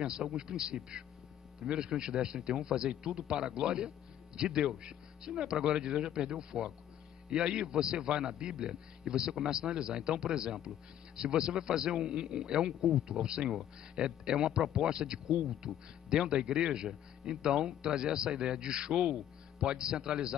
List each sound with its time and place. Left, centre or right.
0.0 s a man's voice: centre